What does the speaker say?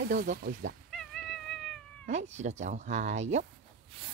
はい、どうぞ、お膝。はい、しろちゃんおはよう。